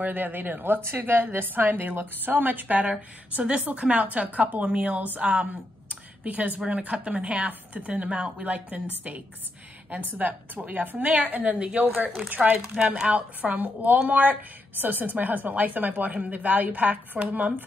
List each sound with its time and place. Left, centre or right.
0.0 s a woman's voice: right
3.3 s a woman's voice: right
10.1 s a woman's voice: right
12.4 s speech: centre
13.1 s a woman's voice: right